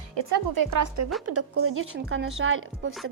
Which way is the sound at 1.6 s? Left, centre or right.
Right.